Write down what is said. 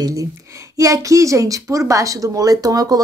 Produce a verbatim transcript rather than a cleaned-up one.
E aqui, gente, por baixo do moletom eu coloquei